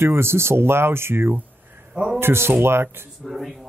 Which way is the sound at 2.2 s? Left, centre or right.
Right.